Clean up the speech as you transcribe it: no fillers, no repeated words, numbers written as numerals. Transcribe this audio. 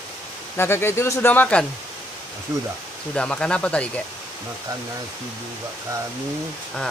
Nah, Kakek Tilu sudah makan? Sudah. Sudah. Makan apa tadi, Kek? Makan nasi juga kami.